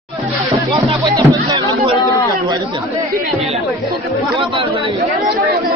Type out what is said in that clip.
কথা কইতে।